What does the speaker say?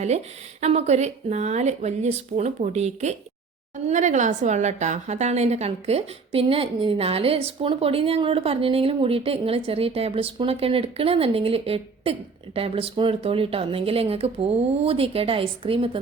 നമുക്കൊരു 4 വലിയ സ്പൂണ് പൊടിക്ക് 1.5 ഗ്ലാസ് വെള്ളം കേട്ടോ, അതാണ് അതിന്റെ കണക്ക്. പിന്നെ 4 സ്പൂൺ പൊടി ഞങ്ങളോട് പറഞ്ഞിട്ടുണ്ടെങ്കിലും കൂടിയിട്ട് നിങ്ങൾ ചെറിയ ടേബിൾ സ്പൂണൊക്കെയാണ് എടുക്കണമെന്നുണ്ടെങ്കിൽ 8 ടേബിൾ സ്പൂൺ എടുത്തോളൂ കേട്ടോ. എന്നെങ്കിൽ നിങ്ങൾക്ക് പൂതിക്കേട് ഐസ്ക്രീം.